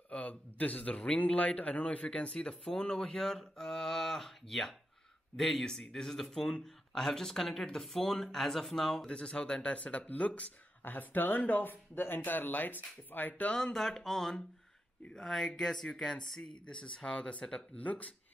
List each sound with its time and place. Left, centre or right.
0.1 s a man's voice: left; by 9.1 s centre
9.1 s speech: centre
10.8 s speech: left
13.3 s speech: left
13.7 s a man's voice: centre; by 18.1 s left